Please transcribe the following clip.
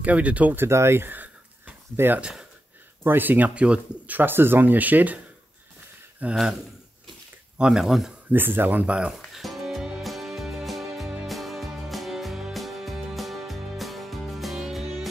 Going to talk today about bracing up your trusses on your shed. I'm Alan, and this is Alanvale.